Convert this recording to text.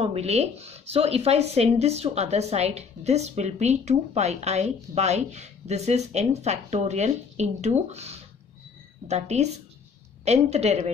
Formulae. So if I send this to other side, this will be 2 pi I by this is n factorial into that is nth derivative.